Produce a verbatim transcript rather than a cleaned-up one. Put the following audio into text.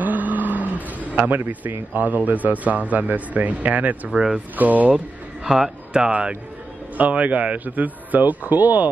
I'm gonna be singing all the Lizzo songs on this thing, and it's rose gold hot dog. Oh my gosh, this is so cool.